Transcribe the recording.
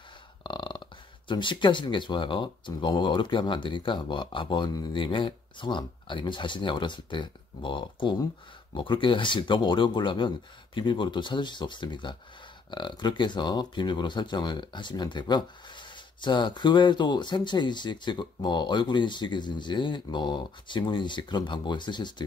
좀 쉽게 하시는 게 좋아요. 좀 너무 어렵게 하면 안 되니까 뭐 아버님의 성함 아니면 자신의 어렸을 때 뭐 꿈, 뭐 그렇게 너무 어려운 걸로 하면 비밀번호 또 찾으실 수 없습니다. 그렇게 해서 비밀번호 설정을 하시면 되고요. 자, 그 외에도 생체 인식, 즉 뭐 얼굴 인식이든지 뭐 지문 인식 그런 방법을 쓰실 수도.